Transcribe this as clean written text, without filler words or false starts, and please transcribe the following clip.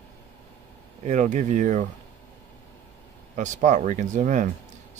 It'll give you a spot where you can zoom in.